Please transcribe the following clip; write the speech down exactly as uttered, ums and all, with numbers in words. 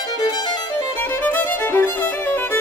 (no speech)